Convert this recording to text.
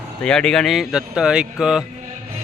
तर या ठिकाणी दत्त एक.